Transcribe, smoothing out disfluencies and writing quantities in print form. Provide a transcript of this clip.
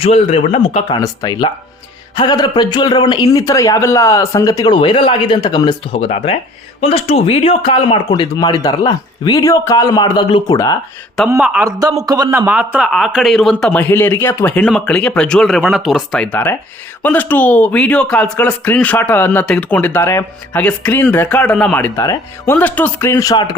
ಪ್ರಜ್ವಲ್ ರೇವಣ್ಣ ಮುಖ ಕಾಣಿಸ್ತಾ ಇಲ್ಲ. ಹಾಗಾದ್ರೆ ಪ್ರಜ್ವಲ್ ರೇವಣ್ಣ ಇನ್ನಿತರ ಯಾವೆಲ್ಲ ಸಂಗತಿಗಳು ವೈರಲ್ ಆಗಿದೆ ಅಂತ ಗಮನಿಸ್ತಾ ಹೋಗೋದಾದ್ರೆ, ಒಂದಷ್ಟು ವಿಡಿಯೋ ಕಾಲ್ ಮಾಡಿದ್ದಾರಲ್ಲ, ವಿಡಿಯೋ ಕಾಲ್ ಮಾಡಿದಾಗಲೂ ಕೂಡ ತಮ್ಮ ಅರ್ಧ ಮುಖವನ್ನ ಮಾತ್ರ ಆ ಕಡೆ ಇರುವಂಥ ಮಹಿಳೆಯರಿಗೆ ಅಥವಾ ಹೆಣ್ಣು ಮಕ್ಕಳಿಗೆ ಪ್ರಜ್ವಲ್ ರೇವಣ್ಣ ತೋರಿಸ್ತಾ ಇದ್ದಾರೆ. ಒಂದಷ್ಟು ವಿಡಿಯೋ ಕಾಲ್ಸ್ಗಳ ಸ್ಕ್ರೀನ್ ಶಾಟ್ ಅನ್ನ ತೆಗೆದುಕೊಂಡಿದ್ದಾರೆ, ಹಾಗೆ ಸ್ಕ್ರೀನ್ ರೆಕಾರ್ಡ್ ಅನ್ನ ಮಾಡಿದ್ದಾರೆ. ಒಂದಷ್ಟು ಸ್ಕ್ರೀನ್ ಶಾಟ್.